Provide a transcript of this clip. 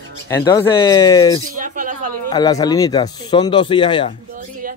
Entonces, a las salinitas. Son dos sillas allá. Dos sillas.